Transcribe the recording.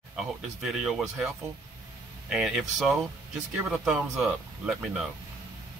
I hope this video was helpful, and if so, just give it a thumbs up. Let me know.